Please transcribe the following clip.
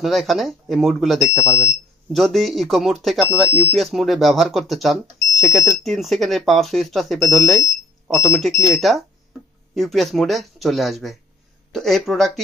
আপনারা এখানে এই মোডগুলো দেখতে পারবেন। যদি ইকো মোড থেকে আপনারা ইউপিএস মোডে ব্যবহার করতে চান, সেক্ষেত্রে 3 সেকেন্ড এই পাওয়ার সুইচটা চেপে ধরলেই অটোমেটিকলি এটা ইউপিএস মোডে চলে আসবে। তো এই প্রোডাক্টটি।